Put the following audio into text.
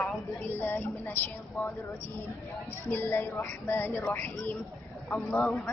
A'udzu billahi minasyaitonir rajim. Bismillahirrahmanirrahim. Allahumma.